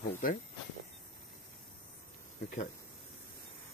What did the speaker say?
Hold that. Okay.